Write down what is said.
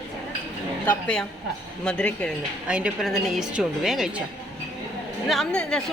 കപ്പയാ, മധുരക്കിഴങ്ങ്, അതിന്റെ ഒപ്പം തന്നെ ഈസ്റ്റും ഉണ്ട്. വേഗം കഴിച്ചോ. അന്ന് രസം.